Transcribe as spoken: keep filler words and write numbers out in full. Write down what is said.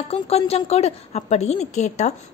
எனக்கும் கொஞ்சம் கொடு அப்படின்னு கேட்டா.